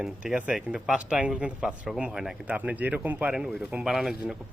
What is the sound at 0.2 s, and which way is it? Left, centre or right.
Speech, centre.